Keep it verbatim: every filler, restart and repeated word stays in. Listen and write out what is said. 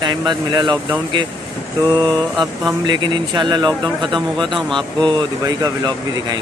Time बाद मिला lockdown के। तो अब हम लेकिन इंशाल्लाह लॉकडाउन ख़त्म होगा तो हम आपको दुबई का व्लॉग भी दिखाएंगे।